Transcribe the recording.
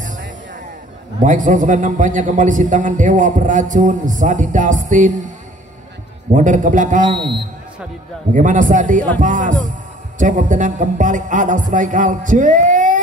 Baik saudara, nampaknya kembali si tangan dewa beracun Sadi Dustin mundur ke belakang. Bagaimana Sadi lepas, cukup tenang kembali ada striker.